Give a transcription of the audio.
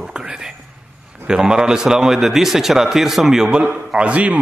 کړی دی. پیغمبر علیه السلام وایي د دې څخه چې راتېر سم یو بل عظیم.